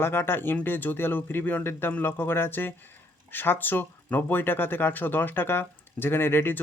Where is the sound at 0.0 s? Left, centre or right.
Left.